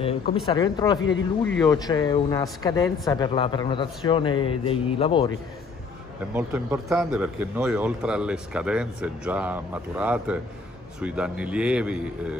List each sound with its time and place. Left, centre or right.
0.5 s speech: centre
6.3 s speech: centre